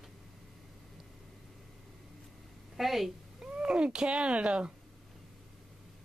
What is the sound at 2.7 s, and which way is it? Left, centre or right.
Speech, centre.